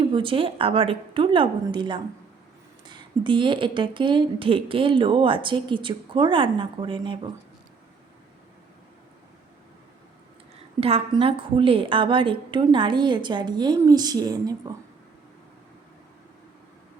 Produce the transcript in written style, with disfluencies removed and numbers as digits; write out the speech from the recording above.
বুঝে আবার একটু লবণ দিলাম। দিয়ে এটাকে ঢেকে লো আছে কিছুক্ষণ রান্না করে নেব। ঢাকনা খুলে আবার একটু নাড়িয়ে চাড়িয়ে মিশিয়ে নেব।